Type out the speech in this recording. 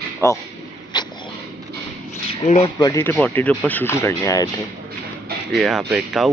आओ। लोग पॉटी के ऊपर सुसु करने आए थे। ये यहाँ पे काऊ।